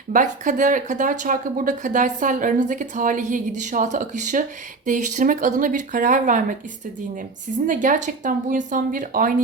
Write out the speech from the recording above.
Belki kader çarkı burada kadersel aranızdaki talihi, gidişatı, akışı değiştirmek adına bir karar vermek istediğini, sizin de gerçekten bu insan bir aynı.